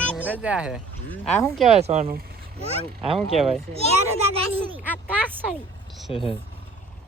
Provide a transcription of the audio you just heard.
રજા હે. આ શું કહેવાય સોનું? આ શું કહેવાય? આ કાસળી.